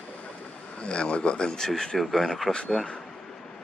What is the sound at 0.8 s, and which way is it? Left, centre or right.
Speech, left.